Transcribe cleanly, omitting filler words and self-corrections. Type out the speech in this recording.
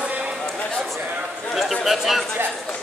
Mr. Metzler?